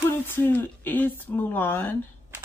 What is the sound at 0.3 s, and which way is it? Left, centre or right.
Speech, centre.